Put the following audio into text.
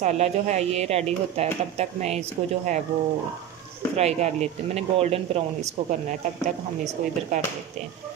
मसाला जो है ये रेडी होता है तब तक मैं इसको जो है वो फ्राई कर लेती हूँ। मैंने गोल्डन ब्राउन इसको करना है, तब तक हम इसको इधर कर लेते हैं।